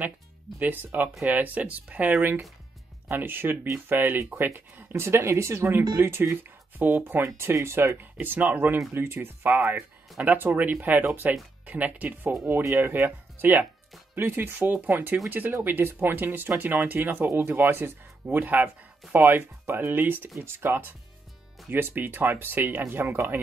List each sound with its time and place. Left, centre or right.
0.5 s speech: centre
1.2 s speech: right
7.2 s speech: right